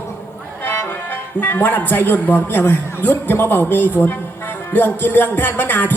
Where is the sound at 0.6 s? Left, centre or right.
Left.